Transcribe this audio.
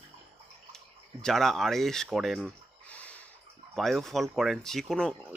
যারা আরএস করেন, বায়োফল করেন, যে কোনো।